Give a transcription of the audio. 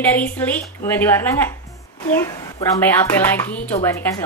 Dari Sleek, mau ganti warna nggak? Iya. Kurang baik apa lagi? Coba nih kan.